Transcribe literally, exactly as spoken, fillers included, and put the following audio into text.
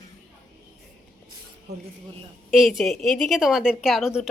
এই যে এইদিকে তোমাদেরকে আরো দুটো।